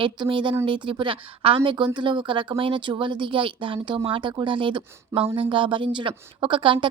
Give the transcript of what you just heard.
ఎత్తు మీద నుండి త్రిపుర. ఆమె గొంతులో ఒక రకమైన చువ్వలు దిగాయి. దానితో మాట కూడా లేదు. మౌనంగా భరించడం. ఒక కంట.